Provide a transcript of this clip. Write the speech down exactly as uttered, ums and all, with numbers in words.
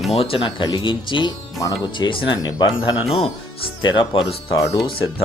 విమోచన కలిగించి మనకు చేసిన నిబంధనను స్థిరపరుస్తాడు, సిద్ధ.